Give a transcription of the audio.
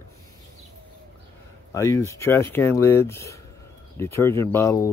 I use trash can lids, detergent bottles.